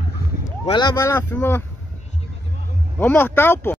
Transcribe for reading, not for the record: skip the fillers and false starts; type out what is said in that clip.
Vai lá, filma lá. É o mortal, pô.